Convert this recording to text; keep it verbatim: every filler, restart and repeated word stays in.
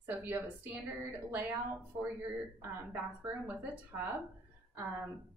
So if you have a standard layout for your, um, bathroom with a tub, um,